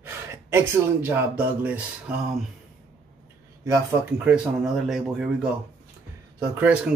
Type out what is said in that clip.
Excellent job, Douglas. You got fucking Chris on another label. Here we go. So Chris,